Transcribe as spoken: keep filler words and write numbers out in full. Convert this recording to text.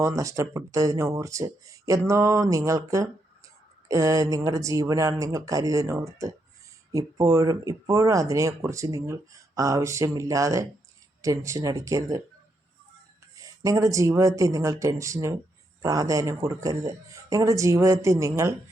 നഷ്ടപ്പെട്ടതിനെ ഓർത്ത്, എന്നോ നിങ്ങൾക്ക് നിങ്ങളുടെ ജീവനാണ് നിങ്ങൾ കരുതിയതിനോർത്ത് ഇപ്പോഴും ഇപ്പോഴും അതിനെക്കുറിച്ച് നിങ്ങൾ ആവശ്യമില്ലാതെ ടെൻഷൻ അടിക്കരുത്. നിങ്ങളുടെ ജീവിതത്തിൽ നിങ്ങൾ ടെൻഷന് പ്രാധാന്യം കൊടുക്കരുത്. നിങ്ങളുടെ ജീവിതത്തിൽ നിങ്ങൾ.